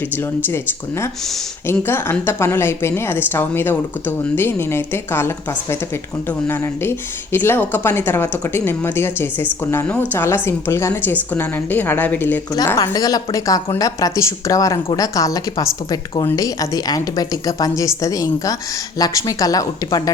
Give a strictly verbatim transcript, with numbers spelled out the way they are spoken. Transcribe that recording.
ఫ్రిడ్జ్లో నుంచి తెచ్చుకున్నా. ఇంకా అంత పనులు అయిపోయినాయి. అది స్టవ్ మీద ఉడుకుతూ ఉంది. నేనైతే కాళ్ళకు పసుపు అయితే పెట్టుకుంటూ ఉన్నానండి. ఇట్లా ఒక పని తర్వాత ఒకటి నెమ్మదిగా చేసేసుకున్నాను. చాలా సింపుల్గానే చేసుకున్నానండి, హడావిడి లేకుండా. పండుగలప్పుడే కాకుండా ప్రతి శుక్రవారం కూడా కాళ్ళకి పసుపు పెట్టుకోండి, అది యాంటీబయాటిక్గా పనిచేస్తుంది. ఇంకా లక్ష్మీ కళ ఉట్టిపడ్డ.